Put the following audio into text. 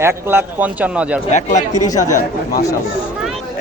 1,55,000, 1,30,000, মাশাআল্লাহ।